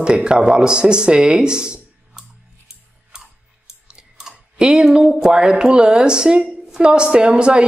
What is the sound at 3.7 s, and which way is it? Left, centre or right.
Clicking, centre.